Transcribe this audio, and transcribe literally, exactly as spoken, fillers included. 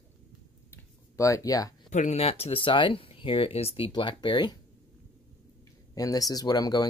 But yeah, putting that to the side, here is the BlackBerry. And this is what I'm going